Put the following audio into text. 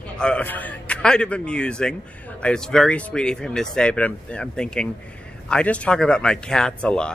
Kind of amusing. It's very sweet of him to say, but I'm thinking, I just talk about my cats a lot.